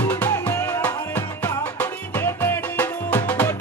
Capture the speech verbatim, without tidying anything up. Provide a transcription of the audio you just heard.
ہریا ہریا گھاہ کڑی دے ڈیڈی نوں۔